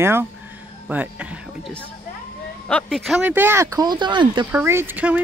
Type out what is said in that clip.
Now, but we just, oh, they're coming back. Hold on. The parade's coming.